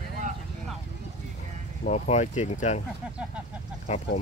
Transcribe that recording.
หมอพลอยเก่งจัง ครับผม